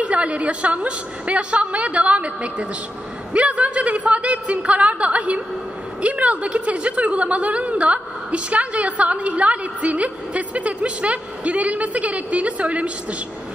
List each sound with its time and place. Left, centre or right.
0.0 s a woman's voice: right